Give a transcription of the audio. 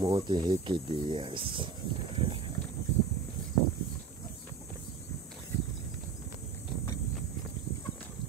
Monte Henrique Dias.